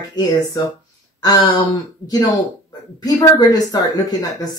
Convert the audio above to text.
Is, people are going to start looking at this.